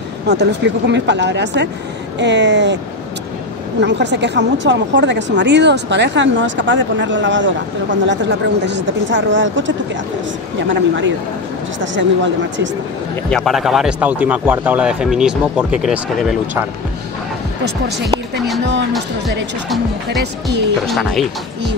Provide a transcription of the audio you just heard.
Bueno, te lo explico con mis palabras, ¿eh? Una mujer se queja mucho a lo mejor de que su marido o su pareja no es capaz de poner la lavadora, pero cuando le haces la pregunta si se te pincha la rueda del coche, ¿tú qué haces? Llamar a mi marido. Pues estás siendo igual de machista. Ya para acabar esta última cuarta ola de feminismo, ¿por qué crees que debe luchar? Pues por seguir teniendo nuestros derechos como mujeres y Pero están ahí. Y